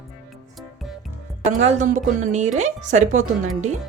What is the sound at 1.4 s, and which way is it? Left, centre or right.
A woman's voice, right.